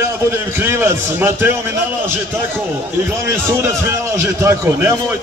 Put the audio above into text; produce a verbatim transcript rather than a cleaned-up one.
Ja budem krivac, Mateo mi nalaže tako i glavni sudac mi nalaže tako. Nemoj.